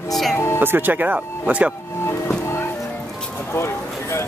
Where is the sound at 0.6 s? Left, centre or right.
Right.